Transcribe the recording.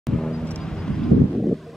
(no speech)